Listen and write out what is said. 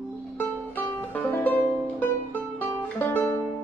(no speech)